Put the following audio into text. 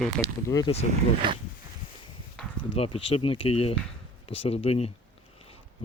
Отак подивитися в профіль. Два підшипники є посередині.